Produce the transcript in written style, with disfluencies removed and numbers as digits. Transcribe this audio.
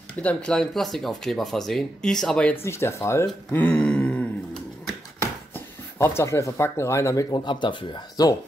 Mit einem kleinen Plastikaufkleber versehen. Ist aber jetzt nicht der Fall. Hauptsache schnell verpacken, rein damit und ab dafür. So.